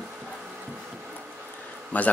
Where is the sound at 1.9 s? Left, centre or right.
Left.